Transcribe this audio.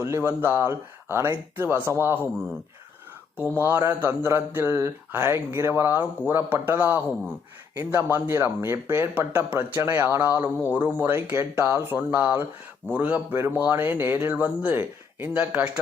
சொல்லி வந்தால் அனைத்து வசமாகும். குமார தந்திரத்தில் ஹயக்கிரவரால் கூறப்பட்டதாகும். இந்த மந்திரம் எப்பேற்பட்ட பிரச்சனை ஆனாலும் ஒரு முறை கேட்டால் சொன்னால் முருகப்பெருமானே நேரில் வந்து இந்த கஷ்ட.